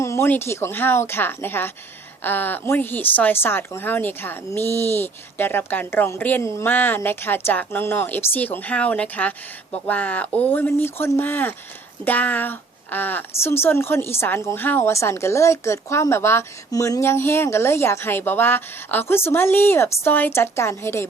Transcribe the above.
มูลนิธิของเฮาค่ะนะคะ มูลนิธิซอยศาสตร์ของเฮาเนี่ยค่ะ มีได้รับการร้องเรียนมานะคะจากน้องๆ FC ของเฮานะคะ บอกว่าโอ้ยมันมีคนมาด่า ซุมซนคนอีสานของเฮาว่าซั่นก็เลยเกิดความแบบว่ามึนอย่างแฮงก็เลยอยากให้แบบว่าคุณสุมาลีแบบซอยจัดการให้ได้